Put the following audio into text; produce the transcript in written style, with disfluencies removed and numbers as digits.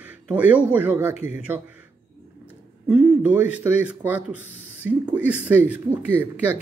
Então eu vou jogar aqui, gente, ó. 1, 2, 3, 4, 5 e 6. Por quê? Porque aqui